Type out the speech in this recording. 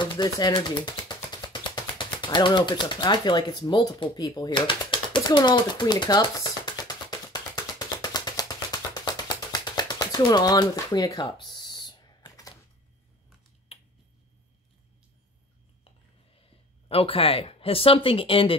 Of this energy. I don't know if it's a, I feel like it's multiple people here. What's going on with the Queen of Cups? What's going on with the Queen of Cups? Okay. Has something ended?